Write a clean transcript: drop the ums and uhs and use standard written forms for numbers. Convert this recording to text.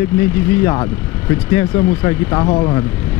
nem de viado. Porque tem essa música aí que tá rolando.